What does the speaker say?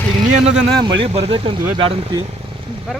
ಈಗ ನೀ ಅನ್ನೋದನ್ನ ಮಳಿ ಬರ್ಬೇಕಂದ್ವಿ ಬ್ಯಾಡಂತಿ.